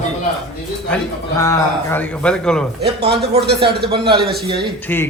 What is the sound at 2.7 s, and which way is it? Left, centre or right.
Speech, right.